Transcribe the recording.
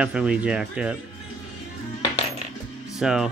Definitely jacked up. So